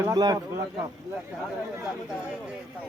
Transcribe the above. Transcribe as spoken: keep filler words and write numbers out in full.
Black.